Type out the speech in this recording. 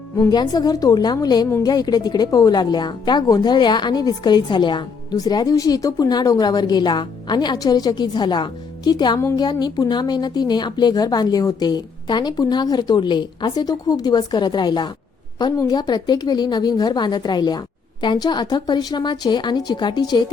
मुंग्यांचं घर तोडल्यामुळे मुंग्या इकडे तिकडे पळू लागल्या. त्या गोंधळल्या आणि विस्कळीत झाल्या. दुसऱ्या दिवशी तो पुन्हा डोंगरावर गेला आणि आश्चर्यचकित झाला की त्या मुंग्यांनी पुन्हा मेहनतीने आपले घर बांधले होते. त्याने पुन्हा घर तोडले. असे तो खूप दिवस करत राहिला, पण मुंग्या प्रत्येक वेळी नवीन घर बांधत राहिल्या. त्यांच्या अथक परिश्रमाचे आणि चिकाटीचे.